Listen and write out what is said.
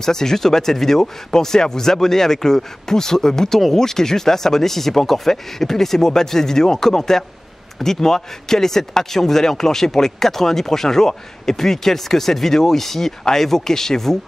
Ça, c'est juste au bas de cette vidéo. Pensez à vous abonner avec le pouce bouton rouge qui est juste là, s'abonner si ce n'est pas encore fait. Et puis laissez-moi au bas de cette vidéo en commentaire. Dites-moi quelle est cette action que vous allez enclencher pour les 90 prochains jours. Et puis qu'est-ce que cette vidéo ici a évoqué chez vous.